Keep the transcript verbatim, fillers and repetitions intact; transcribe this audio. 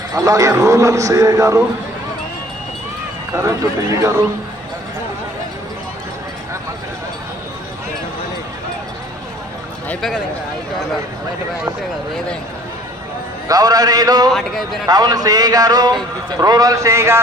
అలాగే rural CI గారు, current DE గారు. అయిపోయి కదా ఇంకా, అయిపోయి కదా, అయిపోయి కదా, లేదా ఇంకా. గౌరవనీయులు టౌన్ సిఐ గారు, రూరల్ సిఐ గారు.